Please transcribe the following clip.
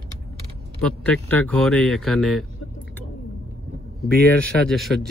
প্রত্যেকটা ঘরেই এখানে বিয়ের সাজে সজ্জিত।